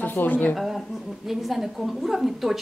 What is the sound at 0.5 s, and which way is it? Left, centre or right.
A woman's voice, centre.